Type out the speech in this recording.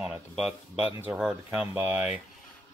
On it. The buttons are hard to come by.